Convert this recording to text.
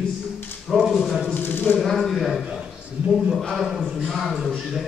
Proprio tra queste due grandi realtà, il mondo arabo-musulmano d'Occidente.